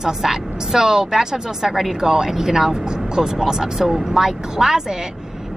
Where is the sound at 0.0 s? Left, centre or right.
Centre.